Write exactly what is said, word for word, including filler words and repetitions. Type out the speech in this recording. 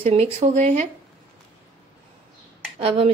से मिक्स हो गए हैं। अब हम।